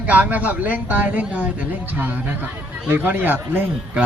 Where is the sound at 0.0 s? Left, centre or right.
Centre.